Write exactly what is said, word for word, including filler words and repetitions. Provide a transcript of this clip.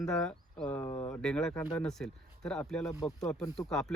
कांदा अ, डेंगळा कांदा नसेल तर आपल्याला बघतो आपण तो कापल्या.